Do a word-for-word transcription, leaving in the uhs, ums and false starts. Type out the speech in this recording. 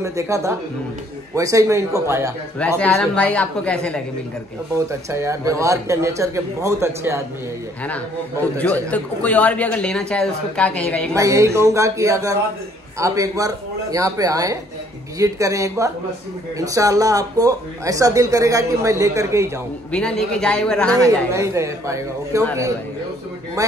में देखा था वैसे ही मैं इनको पाया। वैसे आलम भाई आपको कैसे लगे मिल करके? बहुत अच्छा यार, व्यवहार के नेचर के बहुत अच्छे आदमी है ये, है ना। तो जो तो कोई और भी अगर लेना चाहे तो उसको क्या कहेगा? एक मैं यही कहूँगा कि अगर आप एक बार यहाँ पे आए, विजिट करें एक बार, इंशाअल्लाह आपको ऐसा दिल करेगा कि मैं लेकर के ही जाऊं, बिना लेके जाए हुए रहा ना जाएगा, नहीं रह पाएगा, क्योंकि मैं।